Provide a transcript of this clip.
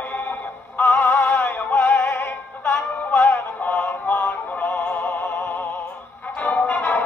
I away, that's where the tall corn grows.